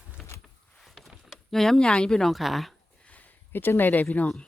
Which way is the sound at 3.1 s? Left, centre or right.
Left.